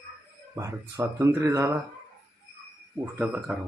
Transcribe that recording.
भारत स्वातंत्र्य झाला, पोस्टाचा कारभार.